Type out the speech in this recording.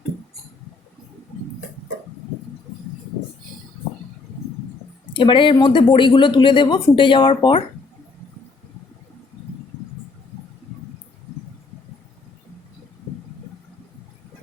এবারে এর মধ্যে বড়িগুলো তুলে দেবো ফুটে যাওয়ার পর।